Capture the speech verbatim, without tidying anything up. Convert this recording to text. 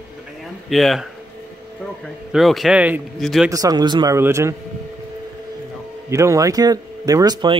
The band? Yeah. They're okay. They're okay. Do you like the song Losing My Religion? No. You don't like it? They were just playing.